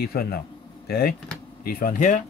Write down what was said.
Different now. Okay, this one here.